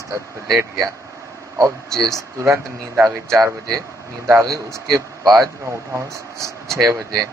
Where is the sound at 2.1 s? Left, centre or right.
Right.